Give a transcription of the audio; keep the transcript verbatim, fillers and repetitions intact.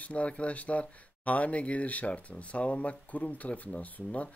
Arkadaşlar, hane gelir şartını sağlamak, kurum tarafından sunulan.